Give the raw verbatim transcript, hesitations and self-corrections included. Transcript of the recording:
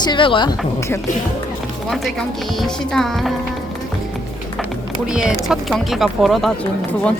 칠백어야? 오케이, 오케이. 두 번째 경기 시작. 우리의 첫 경기가 벌어다준 두 번째.